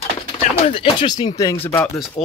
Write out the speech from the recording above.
And one of the interesting things about this